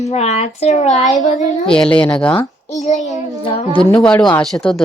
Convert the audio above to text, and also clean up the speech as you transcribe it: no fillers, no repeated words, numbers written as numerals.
రాత్రి రాయబడిన. ఏలయనగా, దున్నువాడు ఆశతో.